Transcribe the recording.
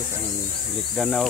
Ang Lake Danao.